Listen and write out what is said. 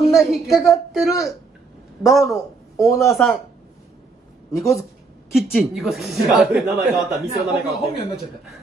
んな引っかかってるバーのオーナーさん、ニコズキッチン。ニコズキッチン。違う、名前変わった。店の名前変わった。本名になっちゃった。